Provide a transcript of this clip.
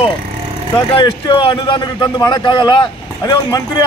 ಸಾಕ ಎಷ್ಟು ಅನುದಾನಗಳು ತಂದು ಮಾಡೋಕ್ಕಾಗಲ್ಲ. ಅದೇ ಒಂದು ಮಂತ್ರಿ.